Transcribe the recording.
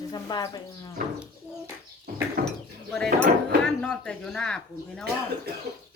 สำบายไปอีกเนาะ บ่ได้นอนเฮือนนอนแต่อยู่หน้าปุ่นพี่น้อง